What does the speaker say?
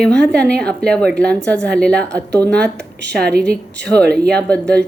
तेव्हा त्याने आपल्या वडिलांचा झालेला अतोनात शारीरिक छळ याबद्दल.